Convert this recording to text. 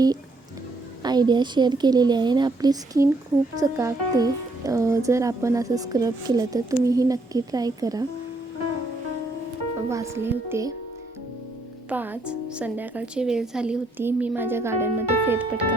Idea share केलेली आहे आणि आपली स्किन खूप चकाकते जर आपण असं स्क्रब केलं तर. तुम्हीही नक्की ट्राय करा. वाजले होते 5, संध्याकाळची वेळ झाली होती. मी माझ्या गार्डनमध्ये फेरफटका.